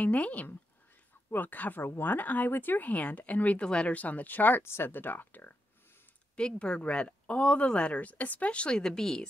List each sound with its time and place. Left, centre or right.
0.0 s speech: left
6.3 s speech: centre